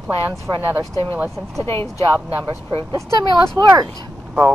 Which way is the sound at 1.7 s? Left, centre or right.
Left.